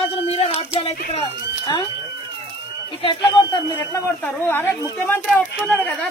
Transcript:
మీరే రాజ్యాలు అయితే ఇక్కడ ఇక్కడ ఎట్లా కొడతారు మీరు? ఎట్లా కొడతారు? అరే ముఖ్యమంత్రి ఒప్పుకున్నాడు కదా.